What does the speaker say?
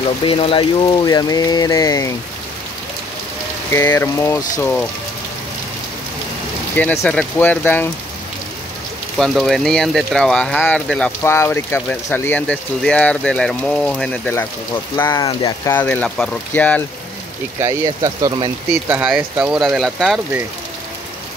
Vino la lluvia, miren. Qué hermoso. ¿Quiénes se recuerdan cuando venían de trabajar de la fábrica, salían de estudiar de la Hermógenes, de la Cocotlán, de acá, de la parroquial, y caía estas tormentitas a esta hora de la tarde?